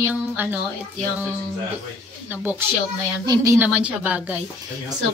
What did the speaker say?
Yung ano, yung na bookshelf na yan, hindi naman siya bagay. So,